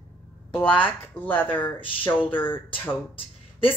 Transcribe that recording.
Black leather shoulder tote. This